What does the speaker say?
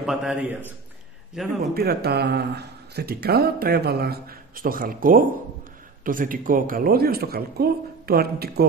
Μπαταρίας. Λοιπόν, πήρα τα θετικά, τα έβαλα στο χαλκό, το θετικό καλώδιο στο χαλκό, το αρνητικό.